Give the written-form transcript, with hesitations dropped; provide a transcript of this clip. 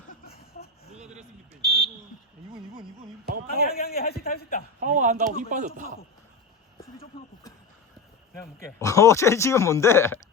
한개 할 수 있다, 할 수 있다. 파워 한다고 힘 빠졌다. 그냥 묶게. 어, 쟤 지금 뭔데?